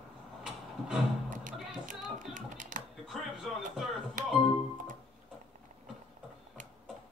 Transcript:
The crib's on the third floor.